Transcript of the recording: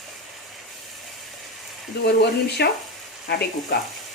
இது ஒரு நிமிஷம் அப்படியே குக் ஆகும்.